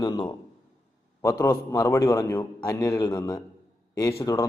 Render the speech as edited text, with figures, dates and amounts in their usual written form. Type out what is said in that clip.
നിന്നോ? പത്രോസ് മറുപടി പറഞ്ഞു, അന്യരിൽ നിന്ന്. യേശു തുടർന്നു.